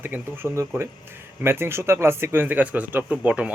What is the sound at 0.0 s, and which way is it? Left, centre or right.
Speech, right.